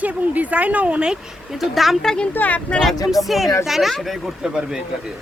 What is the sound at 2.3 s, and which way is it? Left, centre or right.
Speech, left.